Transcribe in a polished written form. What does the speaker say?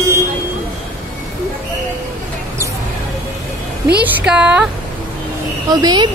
Mishka, oh baby.